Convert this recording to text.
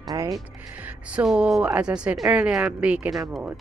Alright, so as I said earlier, I'm making about